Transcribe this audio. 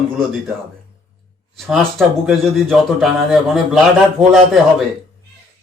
গুলো দিতে হবে। শ্বাসটা বুকে যদি যত টানা যায়, মানে ব্লাডার ফোলাতে হবে।